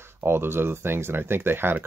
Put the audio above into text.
all those other things. And I think they had a